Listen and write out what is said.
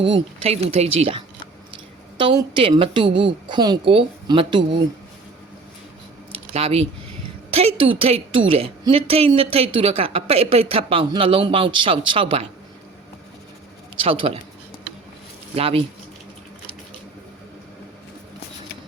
ဘူးထိတ်တူထိတ်ကြည့်တာ3 1မတူဘူးခွန်ကိုမတူဘူးလာပြီထိတ်တူထိတ်တူတယ်နှစ်ထိတ်နှစ်ထိတ်တူတဲ့ကအပိတ်အပိတ်ထပ်ပေါင်းနှလုံးပေါင်း6 6ပိုင်း6ထွက်တယ်လာပြီ။